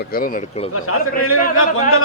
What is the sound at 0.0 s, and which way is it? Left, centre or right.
Speech, left.